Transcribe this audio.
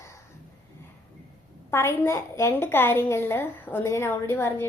പറയുന്ന രണ്ട് കാര്യങ്ങളിൽ ഒന്ന് ഞാൻ ഓൾറെഡി പറഞ്ഞു.